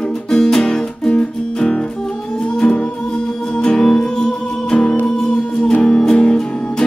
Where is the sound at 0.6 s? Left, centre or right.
Left.